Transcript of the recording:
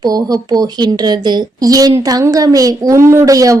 போகப் போகின்றது. என் தங்கமே, உன்னுடைய